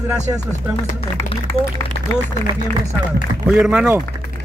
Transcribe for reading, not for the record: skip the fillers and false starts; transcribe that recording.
Gracias, los esperamos en Tumilco, 2 de noviembre, sábado. Oye, hermano.